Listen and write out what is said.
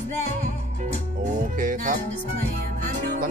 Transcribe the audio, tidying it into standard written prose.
โอเคครับ Not just playing. I know.